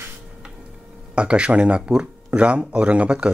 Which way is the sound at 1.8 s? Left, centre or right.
Centre.